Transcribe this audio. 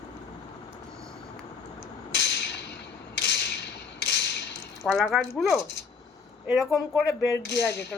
কলা গাছগুলো এরকম করে বেড দেওয়া যেত।